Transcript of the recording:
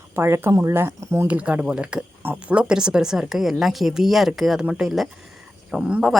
பழக்கமுள்ள மூங்கில் காடு போல் இருக்குது. அவ்வளோ பெருசு பெருசாக இருக்குது, எல்லாம் ஹெவியாக இருக்குது. அது மட்டும் இல்லை, ரொம்ப.